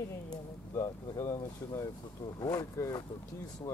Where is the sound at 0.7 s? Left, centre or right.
Left.